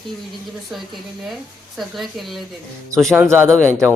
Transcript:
विडींची पण सोय केलेली आहे, सगळं केलेलं आहे त्यांनी. सुशांत जाधव यांच्या.